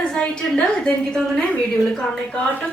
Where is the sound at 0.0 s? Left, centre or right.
Centre.